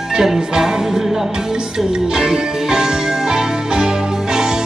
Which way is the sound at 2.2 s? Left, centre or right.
Right.